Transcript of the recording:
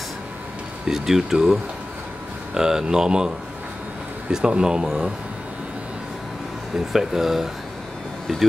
It's due to normal. It's not normal. In fact, it's due